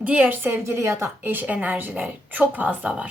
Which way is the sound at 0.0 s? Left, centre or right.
Right.